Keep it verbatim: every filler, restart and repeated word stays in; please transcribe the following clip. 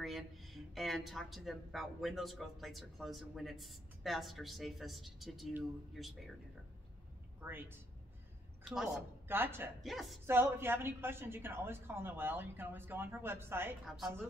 Mm-hmm. And talk to them about when those growth plates are closed and when it's best or safest to do your spay or neuter. Great. Cool. Awesome. Gotcha. Yes. So if you have any questions, you can always call Noelle. You can always go on her website. Absolutely.